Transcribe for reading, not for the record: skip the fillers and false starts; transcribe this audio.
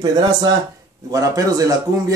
Pedraza, Guaraperos de la Cumbia.